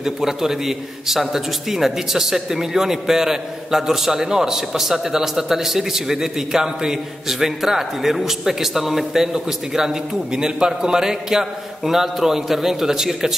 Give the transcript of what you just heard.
Depuratore di Santa Giustina, 17 milioni per la dorsale nord. Se passate dalla statale 16 vedete i campi sventrati, le ruspe che stanno mettendo questi grandi tubi. Nel Parco Marecchia un altro intervento da circa